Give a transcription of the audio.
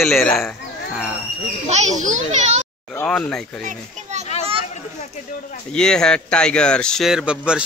ले रहा है। हाँ भाई जूम है। ऑन नहीं करी मैं। ये है टाइगर, शेर बब्बर।